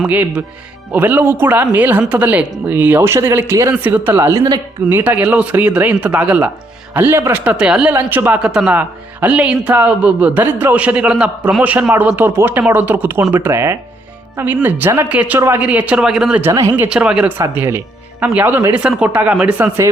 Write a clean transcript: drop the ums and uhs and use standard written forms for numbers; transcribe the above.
ನಮಗೆ ಅವೆಲ್ಲವೂ ಕೂಡ ಮೇಲ್ ಹಂತದಲ್ಲೇ ಈ ಔಷಧಿಗಳಿಗೆ ಕ್ಲಿಯರೆನ್ಸ್ ಸಿಗುತ್ತಲ್ಲ, ಅಲ್ಲಿಂದನೇ ನೀಟಾಗಿ ಎಲ್ಲವೂ ಸರಿ ಇದ್ದರೆ ಇಂಥದ್ದಾಗಲ್ಲ. ಅಲ್ಲೇ ಭ್ರಷ್ಟತೆ, ಅಲ್ಲೇ ಲಂಚಬಾಕತನ, ಅಲ್ಲೇ ಇಂಥ ದರಿದ್ರ ಔಷಧಿಗಳನ್ನು ಪ್ರಮೋಷನ್ ಮಾಡುವಂಥವ್ರು, ಪೋಷಣೆ ಮಾಡುವಂಥವ್ರು ಕುತ್ಕೊಂಡು ಬಿಟ್ರೆ ನಾವು ಇನ್ನು ಜನಕ್ಕೆ ಎಚ್ಚರವಾಗಿರಿ ಎಚ್ಚರವಾಗಿರಿ ಅಂದರೆ ಜನ ಹೆಂಗೆ ಎಚ್ಚರವಾಗಿರೋಕ್ಕೆ ಸಾಧ್ಯ ಹೇಳಿ? ನಮ್ಗೆ ಯಾವುದೋ ಮೆಡಿಸನ್ ಕೊಟ್ಟಾಗ ಮೆಡಿಸನ್ ಸೇವೆ.